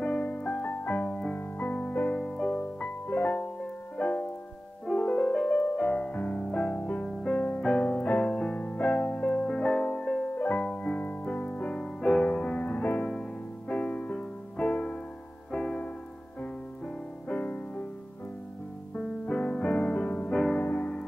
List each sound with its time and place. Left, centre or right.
0.0 s music: centre
2.1 s music: centre
11.0 s music: left
16.8 s music: centre
18.9 s music: centre